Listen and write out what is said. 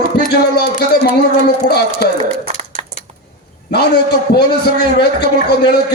ಉಡುಪಿ ಜಿಲ್ಲೆಯಲ್ಲೂ ಆಗ್ತಿದೆ, ಮಂಗಳೂರಿನಲ್ಲೂ ಕೂಡ ಆಗ್ತಾ ಇದೆ. ನಾನು ಇವತ್ತು ಪೊಲೀಸರಿಗೆ ವೇದಿಕೆ ಮೂಲಕ ಒಂದು ಹೇಳೋಕೆ.